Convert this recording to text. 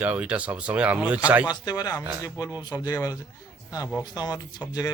ওইটা সবসময় আমিও চাই। আসতে পারে, আমি যে বলবো সব জায়গায় ভালো আছে, হ্যাঁ, বক্স তো আমার সব জায়গায়।